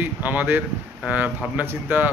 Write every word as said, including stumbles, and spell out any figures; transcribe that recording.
আমাদের ভাবনা চিন্তা।